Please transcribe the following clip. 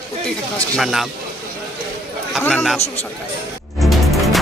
করতেই থাকবো। আপনার নাম? আপনার নাম? মৌসুমী সরকার।